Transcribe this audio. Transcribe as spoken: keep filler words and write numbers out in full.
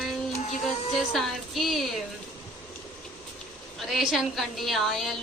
ఇంక ఇది వచ్చేసరికి రేషన్ కండి ఆయిల్.